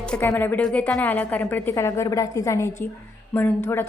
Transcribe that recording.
तर काय मला व्हिडिओ घेता नाही आला, कारण प्रत्येकाला गडबड असते जाण्याची, म्हणून थोडा.